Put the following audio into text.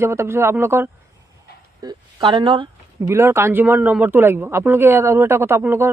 যাব। তাৰপিছত আপোনালোকৰ কাৰেণ্টৰ বিলৰ কনজিউমাৰ নম্বৰটো লাগিব। আপোনালোকে ইয়াত আৰু এটা কথা, আপোনালোকৰ।